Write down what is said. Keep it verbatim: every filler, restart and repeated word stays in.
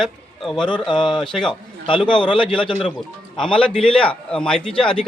वरोर अ, शेगाव, तालुका वरोरा, जिल्हा चंद्रपूर. आम्हाला दिलेल्या अ, माहितीच्या अधिकार.